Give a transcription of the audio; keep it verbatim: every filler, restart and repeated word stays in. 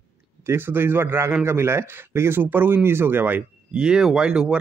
देख सकते हो इस बार ड्रैगन का मिला है, लेकिन super win miss हो गया भाई। ये वाइल्ड ऊपर।